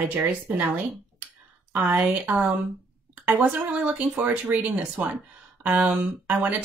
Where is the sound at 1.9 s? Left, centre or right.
Right.